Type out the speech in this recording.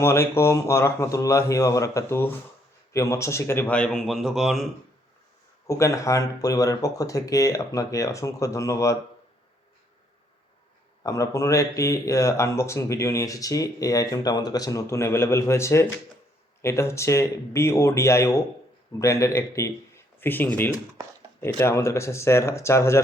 আলাইকুম ওয়া রাহমাতুল্লাহি ওয়া বারাকাতুহু। প্রিয় মৎস্য শিকারী ভাই এবং বন্ধুগণ, hook and hunt পরিবারের পক্ষ থেকে আপনাকে অসংখ্য ধন্যবাদ। আমরা পুনরায় একটি আনবক্সিং ভিডিও নিয়ে এসেছি। এই আইটেমটা আমাদের কাছে নতুন অ্যাভেলেবেল হয়েছে। এটা হচ্ছে BODIO ব্র্যান্ডের একটি ফিশিং রিল। এটা আমাদের কাছে 4000।